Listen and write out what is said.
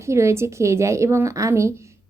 রয়েছে খেয়ে যায় এবং আমি।